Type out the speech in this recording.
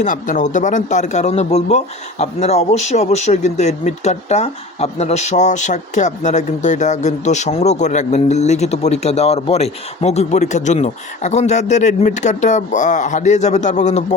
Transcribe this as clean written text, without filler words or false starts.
আপনারা হতে পারেন। তার কারণে বলবো, আপনারা অবশ্যই অবশ্যই কিন্তু অ্যাডমিট কার্ডটা আপনারা স্বসাক্ষ্যে আপনারা কিন্তু এটা কিন্তু সংগ্রহ করে রাখবেন লিখিত পরীক্ষা দেওয়ার পরে মৌখিক পরীক্ষার জন্য। এখন যাদের অ্যাডমিট কার্ডটা হারিয়ে যাবে, তারপর কিন্তু